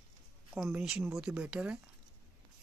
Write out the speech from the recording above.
Combination बहुत ही better है।